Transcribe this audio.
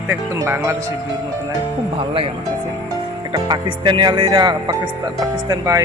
একদম বাংলাদেশের ভিউর মতো লাগে, খুব ভালো লাগে আমার কাছে। একটা পাকিস্তানি আলীরা পাকিস্তান বা।